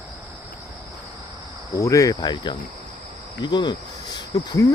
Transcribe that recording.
올해의 발견. 이거는 분명.